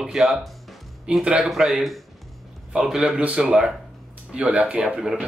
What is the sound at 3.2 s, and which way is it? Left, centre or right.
Speech, right.